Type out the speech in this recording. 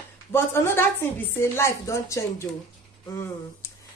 But another thing be say life don change o.